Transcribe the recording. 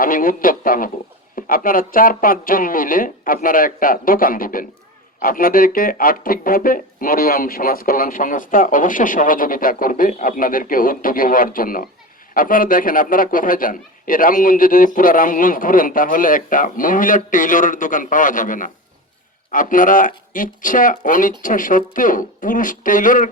আমি উদ্যোক্তা হব। আপনারা 4-5 জন মিলে আপনারা একটা দোকান দিবেন। আপনাদেরকে আর্থিকভাবে মরিয়ম সমাজ কল্যাণ সংস্থা অবশ্যই সহযোগিতা করবে আপনাদেরকে উদ্যোগী হওয়ার জন্য। আপনারা দেখেন, আপনারা কোথায় যান, এই রামগঞ্জে যদি পুরো রামগঞ্জ ঘুরেন তাহলে একটা মহিলার টেইলরের দোকান পাওয়া যাবে না। আপনারা ইচ্ছা অনিচ্ছা সত্ত্বেও পুরুষ টেইলরের।